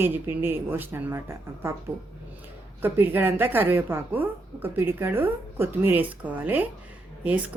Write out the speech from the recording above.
KG పిండి పోసిన అనమాట పప్పు. ఒక పిడికడంతా కరివేపాకు, ఒక పిడికడు కొత్తిమీర వేసుకోవాలి.